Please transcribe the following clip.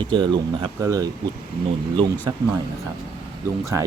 เจอลุงนะครับ ก็เลยอุดหนุนลุงสักหน่อยนะครับ ลุงขาย